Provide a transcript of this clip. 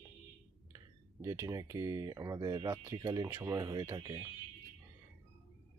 যেটি নাকি আমাদের রাত্রিকালীন সময় হয়ে থাকে।